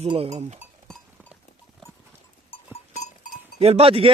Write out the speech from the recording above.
Zula ama. Gel hadi gel.